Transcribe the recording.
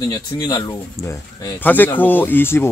등유난로. 네. 네, 파세코 25